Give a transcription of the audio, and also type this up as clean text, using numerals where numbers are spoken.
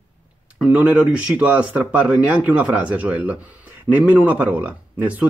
Non ero riuscito a strappare neanche una frase a Joel, nemmeno una parola. Nel suo